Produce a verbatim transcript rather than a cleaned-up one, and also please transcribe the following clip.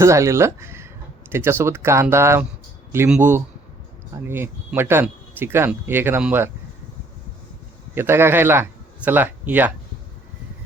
झालेलं. त्याच्यासोबत कांदा, लिंबू आणि मटन, चिकन एक नंबर. येता का खायला? चला या.